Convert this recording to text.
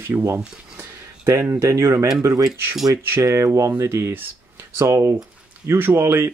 You want. Then you remember which one it is. So usually.